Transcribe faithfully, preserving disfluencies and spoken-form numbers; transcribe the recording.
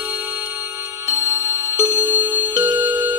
(no speech)